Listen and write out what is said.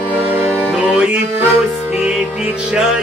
Ну и пусть не печаль.